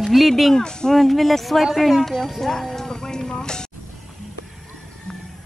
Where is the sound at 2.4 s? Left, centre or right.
Centre.